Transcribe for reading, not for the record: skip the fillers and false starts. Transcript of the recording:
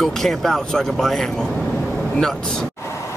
Go camp out so I can buy ammo. Nuts.